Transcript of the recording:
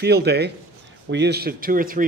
Field day. We used it 2 or 3